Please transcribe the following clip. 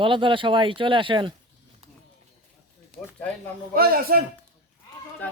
দলে দলে সবাই চলে আসেন। আসেন।